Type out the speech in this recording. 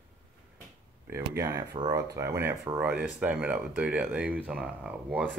But yeah, we're going out for a ride today. I went out for a ride yesterday, met up with a dude out there. He was on a YZ.